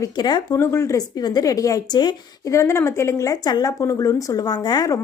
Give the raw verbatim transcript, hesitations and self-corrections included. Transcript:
விற்கிற புனுகுல் ரெசிபி வந்து ரெடி ஆயிடுச்சு. இது வந்து நம்ம தெலுங்கில் சல்லா புனுகுலுன்னு சொல்லுவாங்க. ரொம்ப.